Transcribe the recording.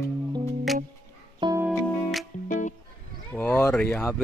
और यहाँ पे।